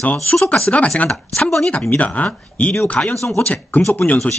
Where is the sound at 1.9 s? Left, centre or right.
Left.